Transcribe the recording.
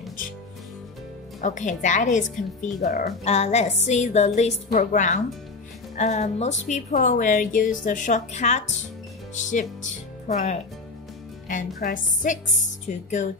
Okay, that is configure. Let's see the list program. Most people will use the shortcut Shift and press 6 to go.